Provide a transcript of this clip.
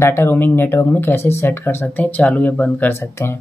Data roaming network में कैसे set कर सकते हैं, चालू या बंद कर सकते हैं।